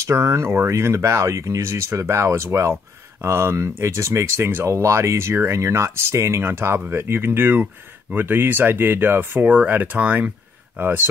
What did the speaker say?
Stern or even the bow. You can use these for the bow as well. It just makes things a lot easier, and you're not standing on top of it. You can do, with these, I did 4 at a time. So